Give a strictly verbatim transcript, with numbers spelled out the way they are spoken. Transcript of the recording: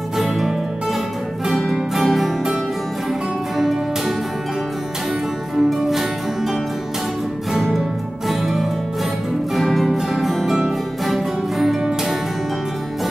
(no speech)